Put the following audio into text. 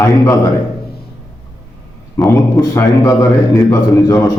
শাহিন বাজারে, মামুদপুর শাহিন বাজারে নির্বাচনী জনসভা।